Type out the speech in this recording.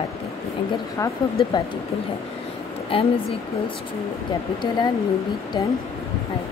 बात करते हैं। अगर half of the particle है तो m is equals to capital R mu b 10 I।